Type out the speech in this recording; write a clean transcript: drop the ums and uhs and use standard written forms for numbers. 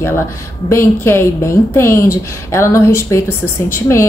Ela bem quer e bem entende, ela não respeita o seu sentimento.